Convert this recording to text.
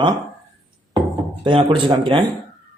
இப்போ நான் குடிச்சு காமிக்கிறேன்.